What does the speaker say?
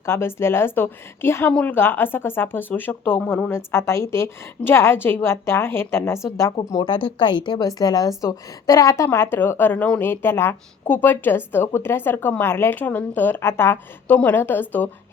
बसलेला असतो की हा मुलगा असा कसा फसवू शकतो. म्हणूनच आता इथे ज्या जैव आत्या आहेत त्यांनासुद्धा खूप मोठा धक्का इथे बसलेला असतो. तर आता मात्र अर्णवने त्याला खूपच जास्त कुत्र्यासारखं मारल्याच्या नंतर आता तो म्हणत असतो.